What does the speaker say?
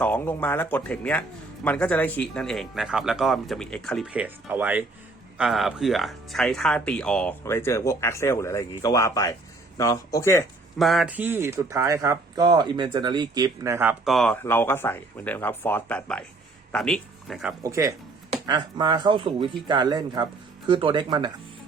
2 ลงมาแล้วกดเทคเนี้ย มันก็จะได้คีนั่นเองนะครับ แล้วก็มันจะมี e x c a l i p a c e เอาไว้ เผื่อใช้ท่าตีออไว้เจอพวก Accel หรืออะไรอย่างงี้ก็ว่าไปเนาะโอเค มาที่สุดท้ายครับ ก็ Imaginary Gift นะครับ ก็เราก็ใส่เหมือนเดิมครับ Force 8ใบตามนี้นะครับ โอเค อ่ะ มาเข้าสู่วิธีการเล่นครับ คือตัว deck มันอะ